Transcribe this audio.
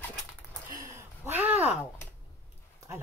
Wow. I